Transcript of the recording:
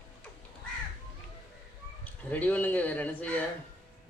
Ready பண்ணுங்க, வேறு என்ன செய்ய.